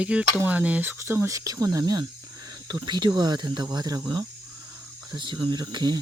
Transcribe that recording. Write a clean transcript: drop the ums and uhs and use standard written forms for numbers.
100일 동안에 숙성을 시키고 나면 또 비료가 된다고 하더라고요. 그래서 지금 이렇게.